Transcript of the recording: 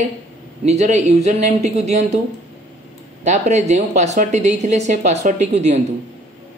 ନିଜର ୟୁଜର ନେମ୍ଟିକୁ ଦିଅନ୍ତୁ। ତାପରେ ଯେଉଁ ପାସୱାର୍ଡ଼ଟି ଦେଇଥିଲେ, ସେ ପାସୱାର୍ଡ଼ଟିକୁ ଦିଅନ୍ତୁ।